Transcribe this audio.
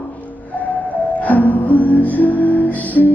I was.